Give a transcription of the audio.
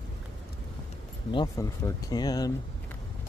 Nothing for Ken.